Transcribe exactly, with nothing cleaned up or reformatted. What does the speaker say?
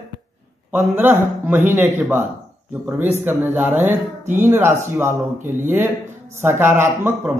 पंद्रह महीने के बाद जो प्रवेश करने जा रहे हैं, तीन राशि वालों के लिए सकारात्मक प्रभाव।